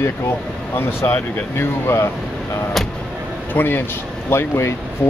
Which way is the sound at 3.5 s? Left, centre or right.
Left.